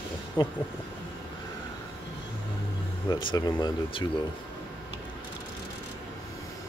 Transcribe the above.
That 7 landed too low.